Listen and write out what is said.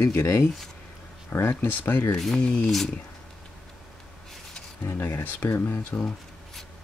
Did get a Arachnospider, yay! And I got a Spirit Mantle.